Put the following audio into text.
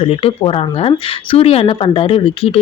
சொல்லிட்டு போகிறாங்க. சூர்யா என்ன பண்ணுறாரு, விக்கிட்டே.